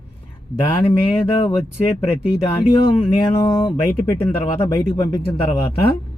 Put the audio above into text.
దాని మీద వచ్చే ప్రతి దాని వీడియో నేను బయట పెట్టిన తర్వాత, బయటికి పంపించిన తర్వాత.